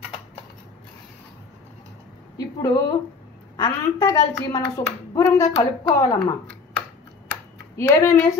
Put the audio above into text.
ఇప్పుడు అంతా కలిసి మనం శుభ్రంగా కలుపుకోవాలమ్మా. ఏమేమి.